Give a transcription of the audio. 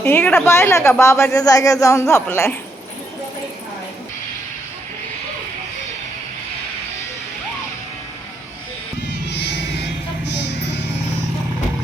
इकडं पाहिलं का, बाबाच्या जागेवर जाऊन झोपलाय.